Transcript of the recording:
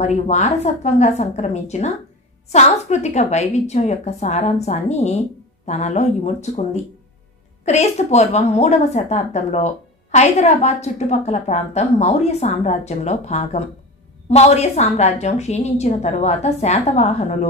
మరియు వారసత్వంగా సంక్రమించిన సాంస్కృతిక వైవిధ్యం యొక్క సారాంశాన్ని తనలో ఇముడ్చుకుంది. క్రీస్తు పూర్వం 3వ శతాబ్దంలో హైదరాబాద్ చుట్టుపక్కల ప్రాంతం మౌర్య సామ్రాజ్యంలో భాగం. మౌర్య సామ్రాజ్యం క్షీణించిన తరువాత శాతవాహనులు.